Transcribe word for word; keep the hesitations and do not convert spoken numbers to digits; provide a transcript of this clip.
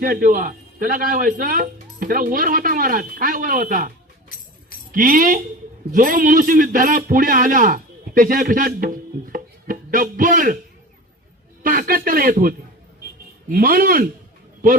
लक्षात ठेवा, त्याला काय व्हायचं? त्याला वर होता महाराज. काय वर होता? की जो मनुष्य युद्धाला पुढे आला, त्याच्यापेक्षा डब्बल ताकद त्याला येत होती. म्हणून.